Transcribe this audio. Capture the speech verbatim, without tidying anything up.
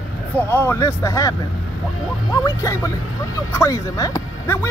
For all this to happen. Why, why we can't believe? You crazy, man. Then we.